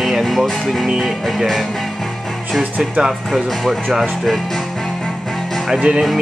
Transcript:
And mostly me again. She was ticked off because of what Josh did. I didn't